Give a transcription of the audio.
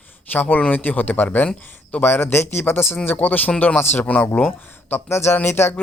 সাফল্যনীতি হতে পারবেন। তো ভাইরা দেখতেই পাচ্ছেন যে কত সুন্দর মাছের পোনাগুলো। তো আপনারা যারা নিতে আগ্রহী।